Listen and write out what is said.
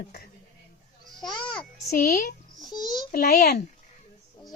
Shark. C. C. Lion.